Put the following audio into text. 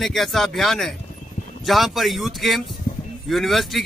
एक ऐसा अभियान है जहां पर youth games, university.